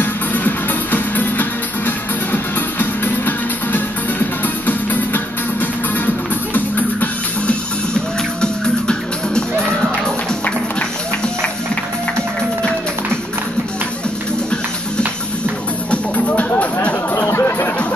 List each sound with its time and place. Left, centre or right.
0.0 s music: left
7.4 s music: left
15.9 s music: left
17.2 s music: left